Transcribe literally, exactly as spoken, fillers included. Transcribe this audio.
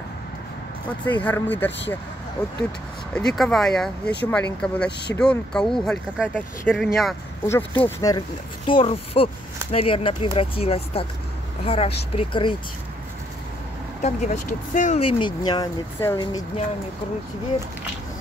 Оцей гармидар ще. Вот тут вековая, я еще маленькая была, щебенка, уголь, какая-то херня. Уже в торф, в торф, наверное, превратилась так. Гараж прикрыть. Так, девочки, целыми днями, целыми днями круть верть.